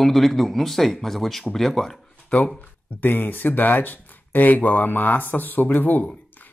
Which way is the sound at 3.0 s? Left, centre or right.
Left.